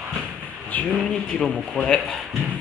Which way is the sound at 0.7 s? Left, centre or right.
Left.